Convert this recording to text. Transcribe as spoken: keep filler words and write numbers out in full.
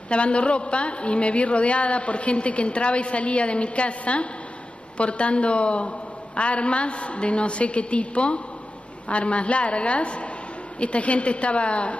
Lavando ropa y me vi rodeada por gente que entraba y salía de mi casa portando armas de no sé qué tipo, armas largas. Esta gente estaba